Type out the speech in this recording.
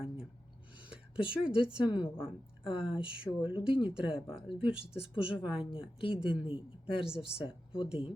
Про що йдеться мова? Що людині треба збільшити споживання рідини і, перш за все, води.